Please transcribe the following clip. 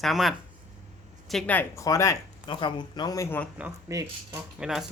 สามารถ เช็คได้ขอได้เนาะครับผมน้องไม่ห่วงเนาะเลขเนาะเวลา